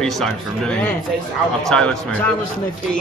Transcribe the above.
He signed for him, didn't he? Yeah. Oh, Tyler Smith. Tyler Smith.